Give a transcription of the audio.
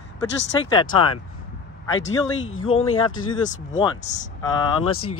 But just take that time. Ideally, you only have to do this once, unless you